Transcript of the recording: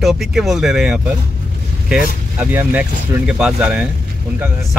Topic के बोल दे रहे हैं यहाँ पर। खैर अभी हम नेक्स्ट स्टूडेंट के पास जा रहे हैं, उनका घर।